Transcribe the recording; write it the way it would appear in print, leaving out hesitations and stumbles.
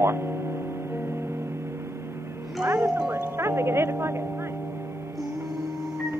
Why is there so much traffic at 8 o'clock at night?